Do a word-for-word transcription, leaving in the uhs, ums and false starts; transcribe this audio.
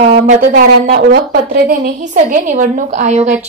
मतदारांना ओळखपत्रे देणे ही सगळे निवडणूक आयोगाची.